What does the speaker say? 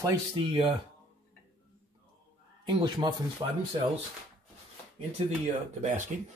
Place the English muffins by themselves into the basket.